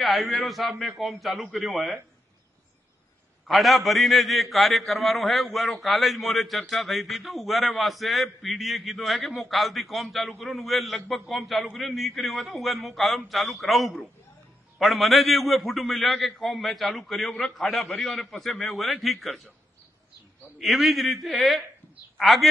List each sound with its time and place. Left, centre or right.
0.0 s a man's voice: centre
3.4 s a man's voice: centre
20.5 s a man's voice: centre